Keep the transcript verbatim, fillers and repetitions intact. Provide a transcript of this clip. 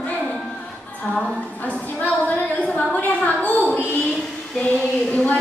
네. 자, 아쉽지만 오늘은 여기서 마무리하고 우리 내일 용화.